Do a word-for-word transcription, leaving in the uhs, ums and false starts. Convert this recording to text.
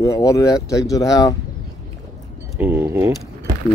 We'll order that, take it to the house. Mm-hmm.